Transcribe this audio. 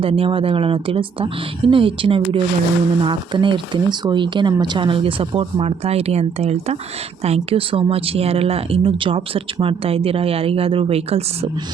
ಧನ್ಯವಾದಗಳನ್ನು ತಿಳಿಸ್ತಾ, ಇನ್ನೂ ಹೆಚ್ಚಿನ ವೀಡಿಯೋಗಳನ್ನು ನಾನು ಹಾಕ್ತಾನೆ ಇರ್ತೀನಿ. ಸೊ ಹೀಗೆ ನಮ್ಮ ಚಾನಲ್ಗೆ ಸಪೋರ್ಟ್ ಮಾಡ್ತಾ ಇರಿ ಅಂತ ಹೇಳ್ತಾ, thank you so much. ಯಾರೆಲ್ಲ ಇನ್ನೂ ಜಾಬ್ ಸರ್ಚ್ ಮಾಡ್ತಾ ಇದ್ದೀರಾ, ಯಾರಿಗಾದರೂ ವೆಹಿಕಲ್ಸ್.